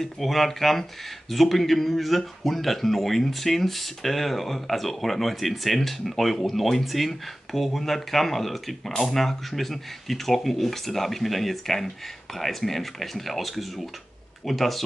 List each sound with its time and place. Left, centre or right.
0.0 s speech: centre